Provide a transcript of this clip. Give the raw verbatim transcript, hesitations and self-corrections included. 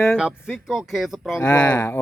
ครับซิโก้เคสตรอง อ่า